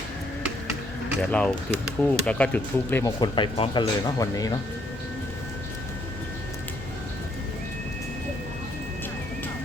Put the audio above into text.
เดี๋ยวเราจุดธูปแล้วก็จุดธูปเลขมงคลไปพร้อมกันเลยเนาะวันนี้เนาะ